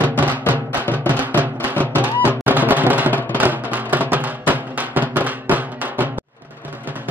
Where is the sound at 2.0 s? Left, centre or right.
Right.